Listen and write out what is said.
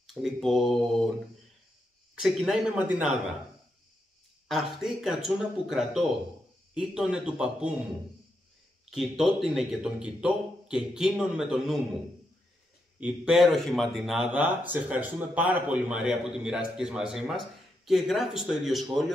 Λοιπόν, ξεκινάει με μαντινάδα. Αυτή η κατσούνα που κρατώ ήτονε του παππού μου. Κοιτώ τηνε και τον κοιτώ και εκείνον με το νου μου. Υπέροχη μαντινάδα. Σε ευχαριστούμε πάρα πολύ, Μαρία, που τη μοιράστηκες μαζί μας και γράφεις στο ίδιο σχόλιο.